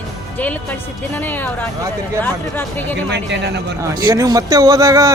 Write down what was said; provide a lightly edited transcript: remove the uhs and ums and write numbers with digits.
ಜೈಲಿಗೆ ಕಳಿಸಿದ ದಿನನೇ ಅವ್ರು ಹಾಕಿದ್ದಾರೆ. ರಾತ್ರಿ ರಾತ್ರಿಗೇನೆ ಮಾಡಿದ್ದಾರೆ. ಈಗ ನೀವು ಮತ್ತೆ ಹೋದಾಗ.